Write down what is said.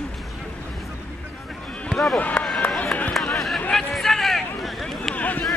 Brawo!